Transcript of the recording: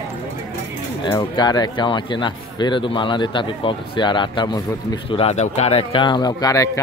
É o Carecão aqui na Feira do Malandro, Itapipoca, Ceará. Tamo junto, misturado. É o Carecão, é o Carecão.